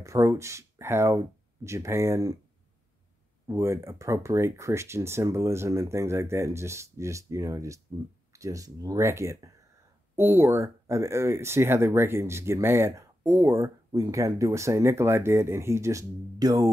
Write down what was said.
Approach how Japan would appropriate Christian symbolism and things like that, and just you know, just wreck it. Or see how they wreck it and just get mad. Or we can kind of do what St. Nikolai did, and he just dove.